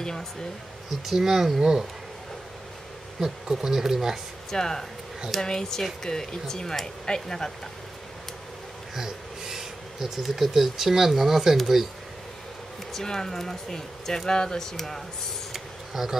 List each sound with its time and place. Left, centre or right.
0.0 s speech: centre
0.8 s speech: centre
1.6 s speech: centre
3.2 s speech: centre
4.5 s speech: centre
8.9 s speech: centre
12.9 s speech: centre
15.5 s a sound: centre